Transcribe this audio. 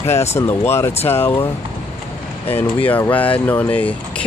Passing the water tower, and we are riding on a